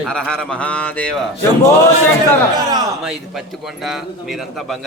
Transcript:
హర హర మహాదేవ శంభో శంకర. అమ్మ ఇది పత్తికొండ, మీరంతా బంగారు.